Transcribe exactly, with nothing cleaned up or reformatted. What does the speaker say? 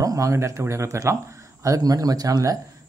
வாங்க டேரக்டாக வீடியோக்கள் போயிடலாம். அதுக்கு முன்னாடி நம்ம சேனலை